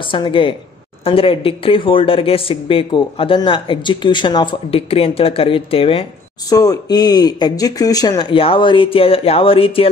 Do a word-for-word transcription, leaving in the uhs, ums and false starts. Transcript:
ಪರ್ಸನ್ಗೆ ಅಂದರೆ ಡಿಕ್ರಿ ಹೋಲ್ಡರ್ಗೆ ಸಿಗಬೇಕು. ಅದನ್ನು execution of decree ಅಂತೇಳಿ ಕರೆಯುತ್ತೇವೆ. ಸೊ ಈ ಎಕ್ಸಿಕ್ಯೂಷನ್ ಯಾವ ರೀತಿಯ ಯಾವ ರೀತಿಯಲ್ಲಿ.